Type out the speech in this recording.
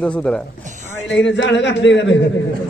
सुधरा. आईला हिने जाळं घातलंय का नाही?